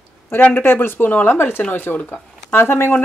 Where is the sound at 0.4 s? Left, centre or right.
Left.